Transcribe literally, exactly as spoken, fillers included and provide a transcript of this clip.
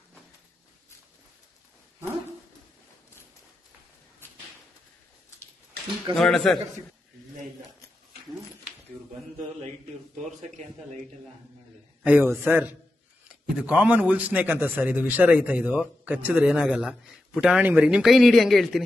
ನೋಡೋಣ ಸರ್. ಇಲ್ಲ ಇಲ್ಲ, ಇವ್ರು ಬಂದು ಲೈಟ್ ಇವ್ರು ತೋರ್ಸಕ್ಕೆ ಅಂತ ಲೈಟ್ ಎಲ್ಲ ಆನ್ ಮಾಡಿದೆ. ಅಯ್ಯೋ ಸರ್, ಇದು common wolf snake ಅಂತ ಸರ್. ಇದು ವಿಷರಹಿತ, ಇದು ಕಚ್ಚಿದ್ರೆ ಏನಾಗಲ್ಲ. ಪುಟಾಣಿ ಮರಿ. ನಿಮ್ ಕೈ ನೀಡಿ, ಹಂಗೆ ಹೇಳ್ತೀನಿ.